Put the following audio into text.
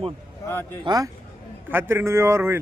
हा, खात्रीनं व्यवहार होईल.